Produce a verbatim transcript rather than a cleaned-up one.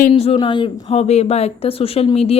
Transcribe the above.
Zone হবে বা একটা সোশ্যাল মিডিয়া।